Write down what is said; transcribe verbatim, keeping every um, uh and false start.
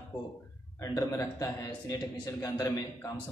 आपको अंडर में रखता है, सीनियर टेक्नीशियन के अंदर में काम।